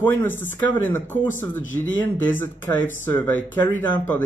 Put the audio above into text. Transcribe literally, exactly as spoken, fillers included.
Coin was discovered in the course of the Judean Desert Cave survey carried out by the